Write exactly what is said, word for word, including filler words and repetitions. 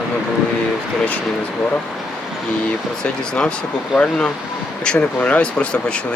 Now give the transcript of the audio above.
Ми були в Туреччині на зборах і про це дізнався буквально, якщо не помиляюсь, просто почали.